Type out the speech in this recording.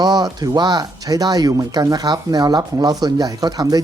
ก็ถือว่าใช้ได้อยู่เหมือนกันนะครับ แนวรับของเราส่วนใหญ่ก็ทำได้